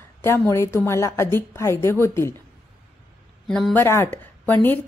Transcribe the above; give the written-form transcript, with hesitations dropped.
त्यामुळे तुम्हाला अधिक फायदे होतील. नंबर 8, पनीर.